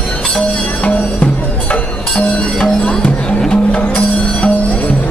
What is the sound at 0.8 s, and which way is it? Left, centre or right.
Music, left.